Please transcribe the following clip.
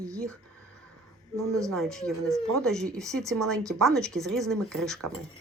Їх, ну, не знаю, чи є вони в продажі. І всі ці маленькі баночки з різними кришками.